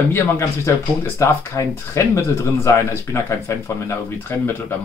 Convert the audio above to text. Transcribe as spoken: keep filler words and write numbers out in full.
Bei mir immer ein ganz wichtiger Punkt, es darf kein Trennmittel drin sein. Also ich bin da kein Fan von, wenn da irgendwie Trennmittel oder